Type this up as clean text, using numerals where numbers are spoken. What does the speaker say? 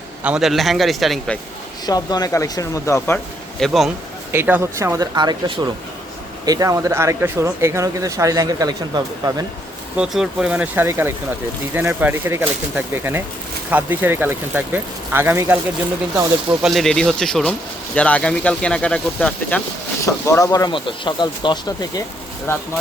আমাদের লেহেঙ্গার starting price, সব ধরনের কালেকশনের মধ্যে অফার। এবং এটা হচ্ছে আমাদের আরেকটা শোরুম, এটা আমাদের আরেকটা শোরুম। এখানেও কিন্তু শাড়ি লেহেঙ্গার কালেকশন পাবেন। প্রচুর পরিমাণে শাড়ি কালেকশন আছে, ডিজাইনের পার্টি শাড়ি কালেকশন থাকবে এখানে, খাদ্য শাড়ি কালেকশন থাকবে। আগামীকালকের জন্য কিন্তু আমাদের প্রপারলি রেডি হচ্ছে শোরুম। যারা আগামীকাল কেনাকাটা করতে আসতে চান, বরাবরের মতো সকাল 10টা থেকে রাত 9।